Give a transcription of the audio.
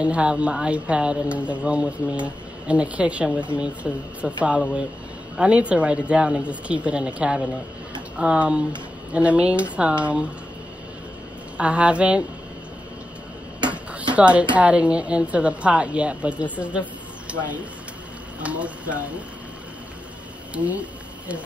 Didn't have my iPad in the room with me, in the kitchen with me to follow it. I need to write it down and just keep it in the cabinet. In the meantime, I haven't started adding it into the pot yet, but this is the rice, almost done. Meat is